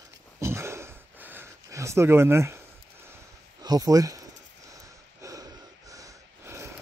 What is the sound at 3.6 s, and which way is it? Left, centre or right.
Speech, right.